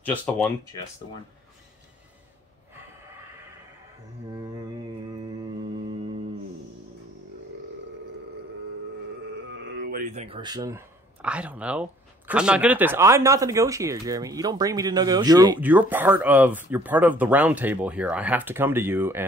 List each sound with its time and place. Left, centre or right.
0.0 s speech: centre
4.3 s mantra: centre
9.5 s speech: right; by 19.2 s centre